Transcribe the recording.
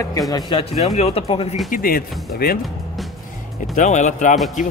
Que nós já tiramos, e a outra porca que fica aqui dentro, tá vendo? Então ela trava aqui.